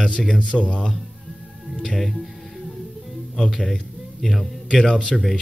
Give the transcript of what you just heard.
That's against the law. Okay. Okay. You know, good observation.